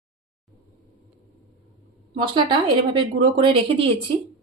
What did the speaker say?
মশলাটা এভাবে গুঁড়ো করে রেখে দিয়েছি।